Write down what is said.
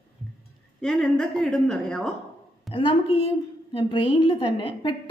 ഞാൻ എന്തൊക്കെ ഇടും എന്നറിയാവോ? നമുക്ക് ഈ ബ്രെയിനിൽ തന്നെ പെട്ടെന്ന്.